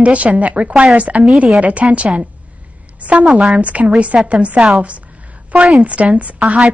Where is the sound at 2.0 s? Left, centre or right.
Right.